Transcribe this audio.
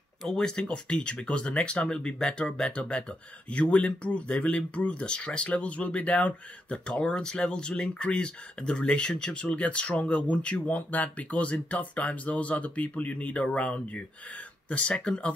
Always think of teach, because the next time it'll be better, better, better. You will improve, they will improve, the stress levels will be down, the tolerance levels will increase, and the relationships will get stronger. Wouldn't you want that? Because in tough times, those are the people you need around you. The second other